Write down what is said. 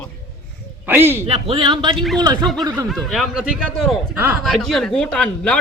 ભાઈ. એટલે ભોલે આમ બાજીને બોલો, શું પડું તમે તો? એમ નથી કહેતો રો. હા. ભજીયા ને ગોટા ને.